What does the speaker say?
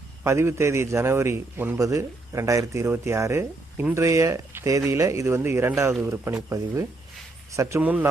பதிவு தேதி ஜனவரி 9, 2026. இன்றைய தேதியில் இது வந்து இரண்டாவது விற்பனை பதிவு. சற்று முன்.